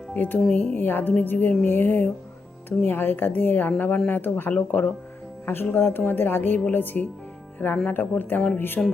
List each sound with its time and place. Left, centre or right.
0.1 s a woman's voice: left
4.5 s speech: left
5.7 s a woman's voice: left